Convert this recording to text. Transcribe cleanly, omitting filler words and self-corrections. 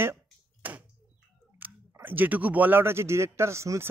যেটুকু বলা ওটা হচ্ছে ডিরেক্টর সুমিত।